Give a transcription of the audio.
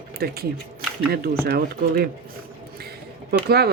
Такі не дуже. А от коли поклала.